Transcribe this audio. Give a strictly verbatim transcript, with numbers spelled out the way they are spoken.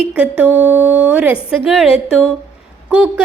पिकतो रस गळतो. कुक.